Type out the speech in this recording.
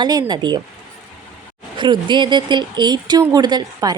നദിയും. ഹൃദ്യത്തിൽ ഏറ്റവും കൂടുതൽ.